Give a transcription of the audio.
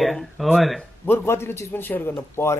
हो भने। बरु गतिलो चिज पनि सेयर गर्न परेन।